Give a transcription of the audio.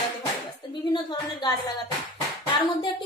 ভালোবাসতেন, বিভিন্ন ধরনের গাছ লাগাতেন। তার মধ্যে একটি